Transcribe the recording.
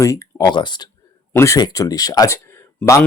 August 1941 আজ।